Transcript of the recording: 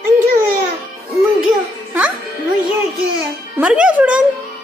हाँ, मर गया चुड़ैल।